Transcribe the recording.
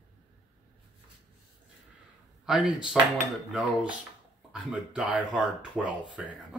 I need someone that knows I'm a die-hard 12 fan.